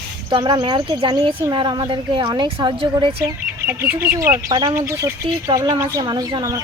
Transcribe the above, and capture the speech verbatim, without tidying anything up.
তো আমরা মেয়রকে জানিয়েছি, মেয়র আমাদেরকে অনেক সাহায্য করেছে। আর কিছু কিছু পাড়ার মধ্যে সত্যিই প্রবলেম আছে, মানুষজন আমার।